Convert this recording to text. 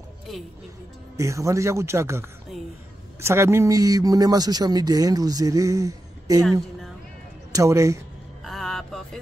Nevideo. Kava ndichakutsvaga ka. Saka mimi mune masocial media handles here enyu? Handinawo. Taurai. Ah,.